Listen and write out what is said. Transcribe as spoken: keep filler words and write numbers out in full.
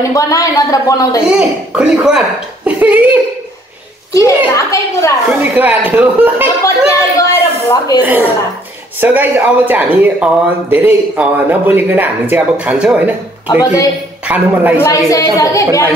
बनाए नत्र बनाउँदैन। ए खुली खुवाट के भएकै कुरा हो। खुली खुवाट हो। नपत्याइ गएर भ्लग हेर्नु होला। सो गाइज अब चाहिँ हामी धेरै नबोलिकन हामी चाहिँ अब खान्छौँ होइन, किनकि खानु मन लागिसकेको छ।